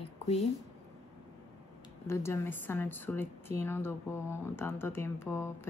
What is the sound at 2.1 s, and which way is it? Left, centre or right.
Speech, centre.